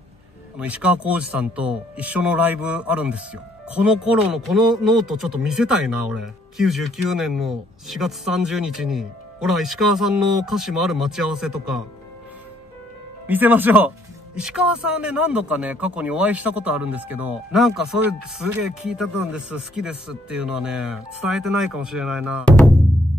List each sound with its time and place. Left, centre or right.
0.6 s speech: centre
13.3 s speech: centre